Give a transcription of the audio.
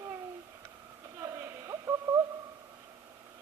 Hi, Coco.